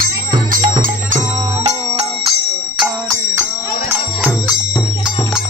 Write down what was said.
Hare Rama.